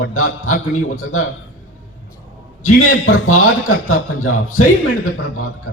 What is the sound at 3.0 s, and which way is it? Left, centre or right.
A man's voice, left.